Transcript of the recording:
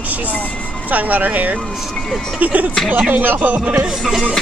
She's talking about her hair. It's flying all over.